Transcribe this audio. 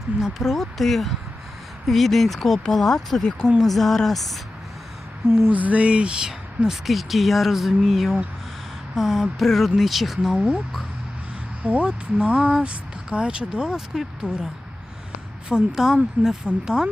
Напроти Віденського палацу, в якому зараз музей, наскільки я розумію, природничих наук. От в нас така чудова скульптура. Фонтан не фонтан.